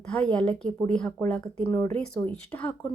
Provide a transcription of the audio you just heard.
ಏಲಕ್ಕಿ ಪುಡಿ ಹಾಕ್ಕೊಳಕತ್ತೀನಿ ನೋಡ್ರಿ. ಸೊ ಇಷ್ಟು ಹಾಕೊಂಡು.